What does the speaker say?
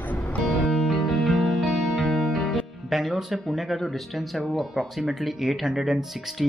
बेंगलोर से पुणे का जो डिस्टेंस है वो अप्रॉक्सीमेटली 860